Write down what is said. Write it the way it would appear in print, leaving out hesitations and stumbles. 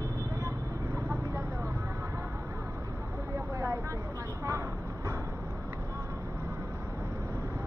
Kaya sa kabila daw. Tuloy ako lighter.